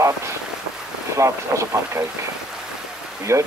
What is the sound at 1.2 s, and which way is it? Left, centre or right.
Speech, right.